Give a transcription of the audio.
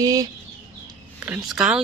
Keren sekali.